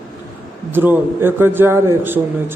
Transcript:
Dhrol 1100.